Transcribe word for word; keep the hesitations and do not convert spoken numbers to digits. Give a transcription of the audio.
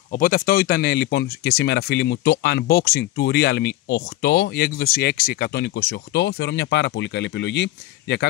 Οπότε αυτό ήταν λοιπόν και σήμερα, φίλοι μου, το unboxing του Realme οκτώ, η έκδοση έξι εκατόν είκοσι οκτώ. Θεωρώ μια πάρα πολύ καλή επιλογή για.